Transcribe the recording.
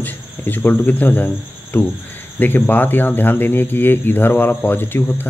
Is equal to कितने हो जाएंगे 2। देखिए बात यहाँ ध्यान देनी है कि ये इधर वाला पॉजिटिव होता।